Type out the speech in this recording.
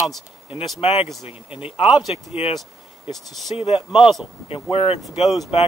In this magazine, and the object is to see that muzzle and where it goes back.